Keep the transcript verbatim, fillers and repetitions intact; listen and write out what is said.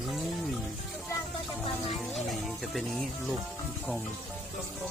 อืม รูปร่างก็จะประมาณนี้ ข้างในจะเป็นอย่างนี้ลูกกลม